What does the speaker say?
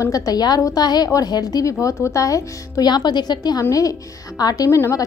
बनकर तैयार होता है और हेल्दी भी बहुत होता है। तो यहाँ पर देख सकते हैं हमने आटे में नमक।